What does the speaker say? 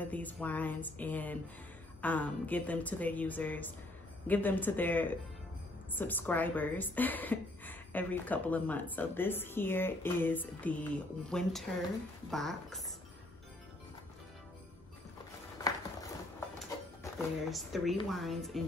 These wines and give them to their users, give them to their subscribers every couple of months. So this here is the winter box. There's three wines in.